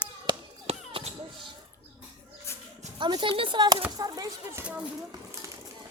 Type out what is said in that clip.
Ahmet Ali'de sıra arkadaşlar. 5-1 şu an durum.